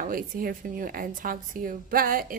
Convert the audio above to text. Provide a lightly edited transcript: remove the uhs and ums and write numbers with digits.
Wait to hear from you and talk to you. But